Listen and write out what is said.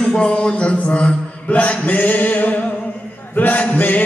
You wanna front. Blackmail, blackmail.